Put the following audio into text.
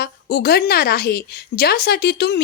उघडणार आहे, ज्यासाठी तुम्ही.